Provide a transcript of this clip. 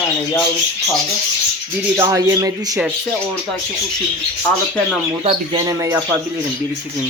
Tane yavrusu kaldı. Biri daha yeme düşerse oradaki kuşu alıp hemen burada bir deneme yapabilirim. Bir iki gün.